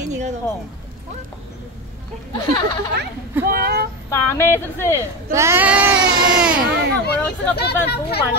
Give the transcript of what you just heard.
给你个东西。把妹是不是？对。那我的这个部分服务完了。